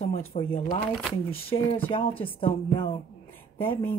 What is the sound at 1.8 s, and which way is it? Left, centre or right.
Speech, left.